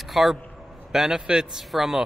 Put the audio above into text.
Car benefits from a